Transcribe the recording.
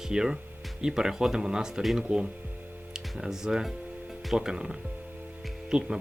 Here і переходимо на сторінку з токенами. Тут ми